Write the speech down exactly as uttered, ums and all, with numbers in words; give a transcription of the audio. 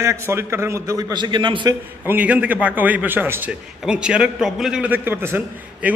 এক সলিড কাঠের মধ্যে ওই পাশে গিয়ে নামছে এবং এখান থেকে বাঁকা হয়ে এই পাশে আসছে। এবং চেয়ারের টপগুলো যেগুলো দেখতে পারতেছেন এগুলো।